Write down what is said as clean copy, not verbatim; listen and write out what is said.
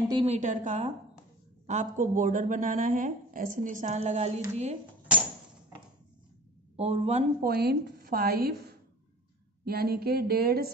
Centimetre का आपको border बनाना है, ऐसे निशान लगा लीजिए। और 1.5 यानी कि 1.5।